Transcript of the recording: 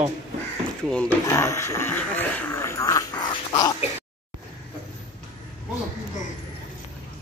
সুমনদা খাচ্ছে।